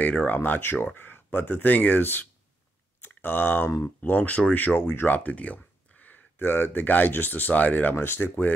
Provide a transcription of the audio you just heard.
I'm not sure. But the thing is, long story short, we dropped the deal. The guy just decided, I'm going to stick with